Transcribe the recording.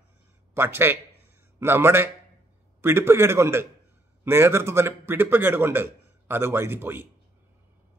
പക്ഷേ നമ്മുടെ പിടിപ്പുകേട് കൊണ്ട്, നേതൃത്വത്തിന്റെ പിടിപ്പുകേട് കൊണ്ട് അത് വഴുതിപ്പോയി.